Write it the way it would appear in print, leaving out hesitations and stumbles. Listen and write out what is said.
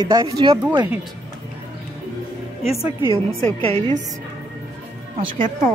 10 dias doente. Isso aqui, eu não sei o que é isso. Acho que é